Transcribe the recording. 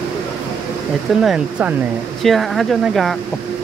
哎，真的很赞呢。其实它就那个啊。